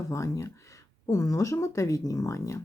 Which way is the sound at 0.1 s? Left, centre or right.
Left.